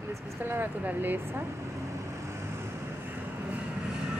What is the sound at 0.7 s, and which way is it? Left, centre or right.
Speech, right.